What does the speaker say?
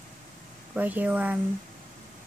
Right here where I'm